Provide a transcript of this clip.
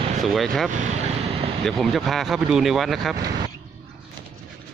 สวยครับ เดี๋ยวผมจะพาเข้าไปดูในวัดนะครับ